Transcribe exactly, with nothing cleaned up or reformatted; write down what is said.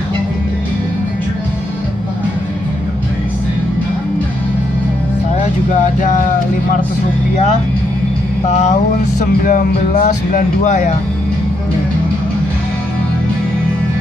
Saya juga ada lima ratus rupiah tahun sembilan belas sembilan puluh dua ya. Nih.